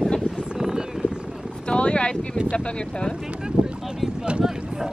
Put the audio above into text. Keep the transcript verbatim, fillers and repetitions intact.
Stole your ice cream and stepped on your toes?